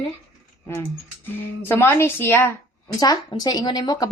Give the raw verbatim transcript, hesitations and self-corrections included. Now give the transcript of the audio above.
Mm. So mao ni siya. Unsa? Unsa ingon nimo?